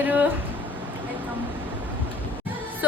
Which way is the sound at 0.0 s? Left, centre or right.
Centre.